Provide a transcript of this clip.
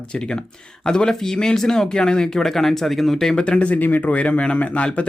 സാധിച്ചിരിക്കണം. അതുപോലെ ഫീമെയിൽസിന് നോക്കുകയാണെങ്കിൽ നിങ്ങൾക്ക് ഇവിടെ കാണാൻ സാധിക്കും 152 സെൻറ്റിമീറ്റർ ഉയരം വേണം, 42.